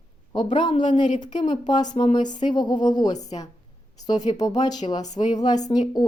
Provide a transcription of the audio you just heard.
обрамлене рідкими пасмами сивого волосся. Софі побачила свої власні